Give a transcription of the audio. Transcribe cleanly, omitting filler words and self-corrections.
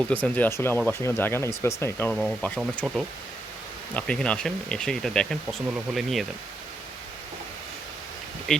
বলতেছেন যে আসলে আমার বাসায় এখানে জায়গা নাই, স্পেস নাই, কারণ আমার বাসা অনেক ছোট। আপনি এখানে আসেন, এসে এটা দেখেন, পছন্দ হলে নিয়ে যান। এই।